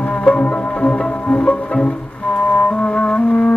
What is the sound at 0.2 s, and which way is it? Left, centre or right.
Music, left.